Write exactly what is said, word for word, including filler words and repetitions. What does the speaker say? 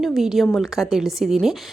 Video ಮೂಲಕ ತಿಳಿಸಿದ್ದೀನಿ.